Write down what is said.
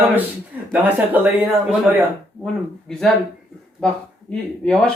Almış. Daha şakaları yeni almış var ya. Oğlum güzel. Bak yavaş.